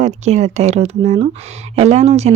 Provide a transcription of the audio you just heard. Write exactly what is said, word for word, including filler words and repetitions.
ಅದಕ್ಕೆ ಹೇಳ್ತಾ ಇರೋದು ನಾನು. ಎಲ್ಲನೂ.